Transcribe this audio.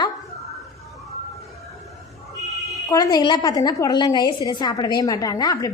குழந்தைங்களாம் பார்த்தீங்கன்னா புடலங்காயை சில சாப்பிடவே மாட்டாங்க. அப்படி.